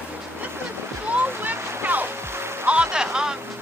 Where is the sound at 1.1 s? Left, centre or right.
Right.